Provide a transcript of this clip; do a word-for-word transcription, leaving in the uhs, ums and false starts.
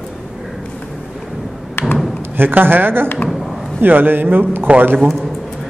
Recarrega e olha aí meu código.